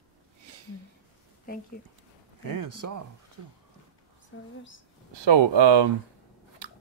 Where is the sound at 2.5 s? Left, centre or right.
Right.